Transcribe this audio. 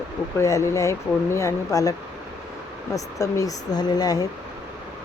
उकळी आलेली आहे. फोडणी आणि पालक मस्त मिक्स झालेले आहेत.